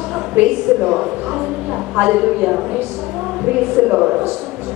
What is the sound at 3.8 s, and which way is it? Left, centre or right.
Speech, centre.